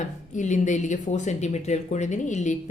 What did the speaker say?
ಇಲ್ಲಿಂದ ಇಲ್ಲಿಗೆ 4 ಸೆಂಟಿಮೀಟರ್ ಎಳ್ಕೊಂಡಿದ್ದೀನಿ. ಇಲ್ಲಿ.